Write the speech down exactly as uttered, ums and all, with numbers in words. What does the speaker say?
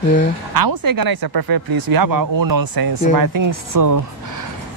Yeah. I won't say Ghana is a perfect place. We have our own nonsense, Yeah. but I think so.